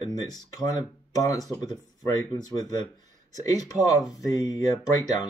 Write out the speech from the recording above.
And it's kind of balanced up with the fragrance, with the... So each part of the breakdown.